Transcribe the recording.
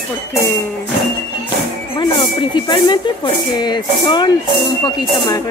Porque, bueno, principalmente porque son un poquito más.